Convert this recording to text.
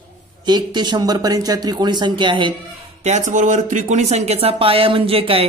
1 ते 100 पर्यंतच्या त्रिकोणी संख्या आहेत. त्याचबरोबर त्रिकोणी संख्येचा पाया म्हणजे काय?